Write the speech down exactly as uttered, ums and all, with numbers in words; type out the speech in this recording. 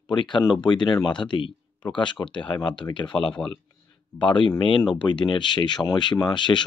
পরীক্ষার নব্বই দিনের মাথাতেই প্রকাশ করতে হয় মাধ্যমিকের ফলাফল। বারোই মে নব্বই দিনের সেই সময়সীমা শেষ।